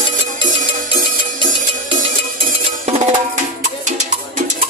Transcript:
(no speech)